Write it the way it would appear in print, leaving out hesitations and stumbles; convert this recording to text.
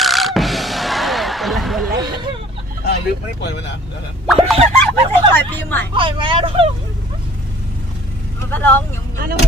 เป็นไรวันแรก ลืมไม่ได้ปล่อยมันนะ ไม่ได้ปล่อยปีใหม่ ปล่อยแม่ด้วย มันก็ร้องอยู่ อ่ะน้อง